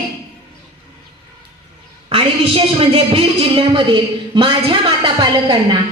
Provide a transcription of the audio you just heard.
आणि विशेष म्हणजे बीड जिल्ह्यामध्ये माझ्या माता पालकांना.